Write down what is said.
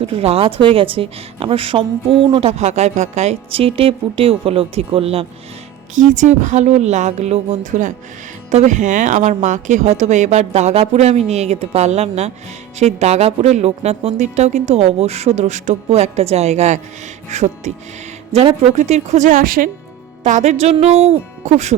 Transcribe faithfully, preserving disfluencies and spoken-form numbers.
একটু রাত হয়ে গেছে, আমরা সম্পূর্ণটা ফাঁকায় ফাঁকায় চেটে পুটে উপলব্ধি করলাম। কি যে ভালো লাগলো বন্ধুরা। তবে হ্যাঁ, আমার মাকে হয়তো বা এবার দাগাপুরে আমি নিয়ে যেতে পারলাম না। সেই দাগাপুরের লোকনাথ মন্দিরটাও কিন্তু অবশ্য দ্রষ্টব্য একটা জায়গা সত্যি। যারা প্রকৃতির খোঁজে আসেন তাদের জন্য খুব।